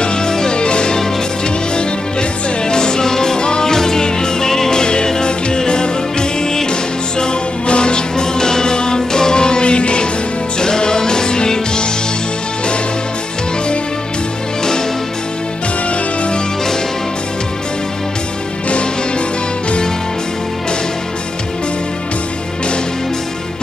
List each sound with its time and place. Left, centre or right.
0.0 s music: left
4.7 s music: left
10.6 s music: left
15.9 s music: left
18.7 s music: left